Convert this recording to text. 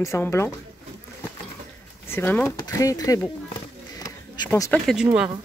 Comme ça en blanc. C'est vraiment très très beau. Je pense pas qu'il y a du noir, hein.